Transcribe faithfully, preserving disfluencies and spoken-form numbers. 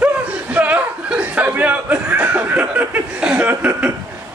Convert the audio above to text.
Help me out.